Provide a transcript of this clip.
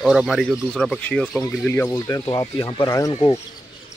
और हमारी जो दूसरा पक्षी है उसको हम गिलगिलिया बोलते हैं। तो आप यहाँ पर आए उनको।